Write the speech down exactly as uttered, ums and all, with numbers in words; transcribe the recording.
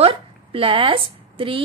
Plus three.